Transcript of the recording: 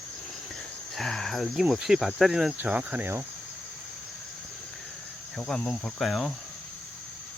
자, 어김없이 밭자리는 정확하네요. 요거 한번 볼까요?